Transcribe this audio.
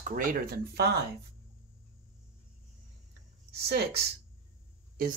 Greater than 5. 6 is